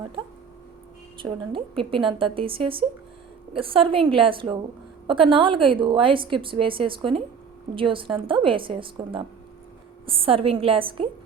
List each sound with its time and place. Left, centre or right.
1.2 s a woman's voice: right